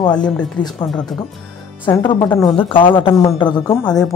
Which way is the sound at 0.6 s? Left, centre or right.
Centre.